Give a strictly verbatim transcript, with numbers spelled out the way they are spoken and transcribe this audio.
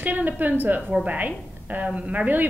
Verschillende punten voorbij. Um, maar wil je